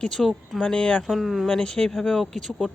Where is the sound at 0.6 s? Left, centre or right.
Left.